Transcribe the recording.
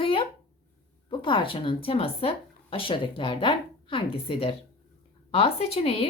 Bu parçanın teması aşağıdakilerden hangisidir? A seçeneği.